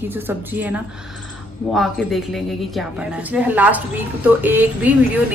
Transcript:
की जो सब्जी है ना वो आके देख लेंगे कि क्या बना है। पिछले लास्ट वीक तो एक भी वीडियो।